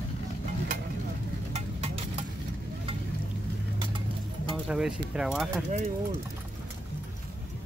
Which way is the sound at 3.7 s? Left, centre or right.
Centre.